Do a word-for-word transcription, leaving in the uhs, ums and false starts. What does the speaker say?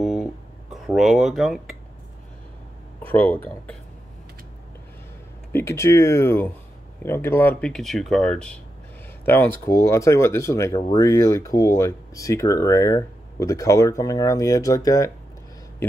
Croagunk. Croagunk. Pikachu! You don't get a lot of Pikachu cards. That one's cool. I'll tell you what, this would make a really cool like secret rare with the color coming around the edge like that. You